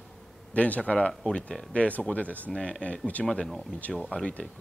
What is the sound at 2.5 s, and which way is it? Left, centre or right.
Speech, centre.